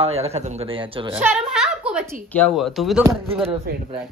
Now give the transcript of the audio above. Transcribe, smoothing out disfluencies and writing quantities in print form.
हाँ यार, खत्म करें यार, चलो यार। शर्म है आपको बच्ची? क्या हुआ? तू भी तो कर रही थी मेरे पे फेंट प्रैंक।